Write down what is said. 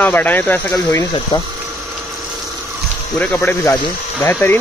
बढ़ाएं तो ऐसा कभी हो ही नहीं सकता। पूरे कपड़े भिगा दिए, बेहतरीन।